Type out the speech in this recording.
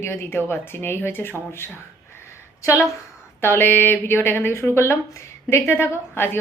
Video দিতেও পারছি না, এই হয়েছে সমস্যা। চলো তাহলে ভিডিওটা এখান থেকে শুরু করলাম, দেখতে থাকো। আজকে।